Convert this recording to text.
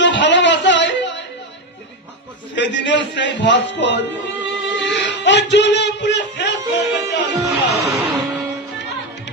ভালোবাসায় সেদিনের সেই ভাস্কর আর জ্বলে পুড়ে শেষ হয়ে গেছে।